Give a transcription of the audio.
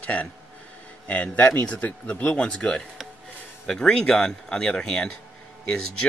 10. And that means that the blue one's good. The green gun, on the other hand, is